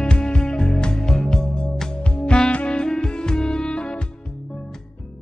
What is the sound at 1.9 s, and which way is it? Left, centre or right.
Music, left.